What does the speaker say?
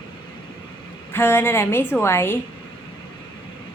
เธอน่ะแหละไม่สวย